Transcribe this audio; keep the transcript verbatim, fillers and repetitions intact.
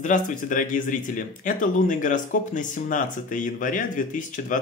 Здравствуйте, дорогие зрители! Это лунный гороскоп на семнадцатое января две тысячи двадцать.